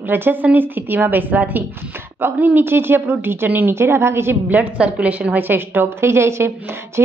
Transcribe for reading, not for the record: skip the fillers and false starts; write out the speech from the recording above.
વ્રજાસનની સ્થિતિમાં બેસવાથી પગની નીચે જે આપણું ઢીંચણની નીચેના ભાગે જે બ્લડ સર્ક્યુલેશન હોય છે એ સ્ટોપ થઈ જાય છે. જે.